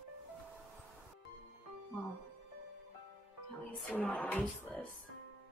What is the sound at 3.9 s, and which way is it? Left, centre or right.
Speech, left.